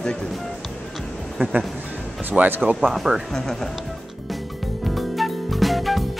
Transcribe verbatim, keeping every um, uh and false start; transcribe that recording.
Addictive. That's why it's called Popper.